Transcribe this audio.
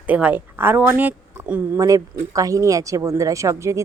হয়। আরও অনেক মানে কাহিনী আছে বন্ধুরা, সব যদি।